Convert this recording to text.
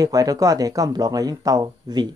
Kuv hais rau koj tias koj block los yeej tau vim.